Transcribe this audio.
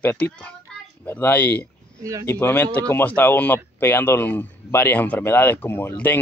Petito, ¿verdad? Y obviamente cómo está uno pegando varias enfermedades como el dengue.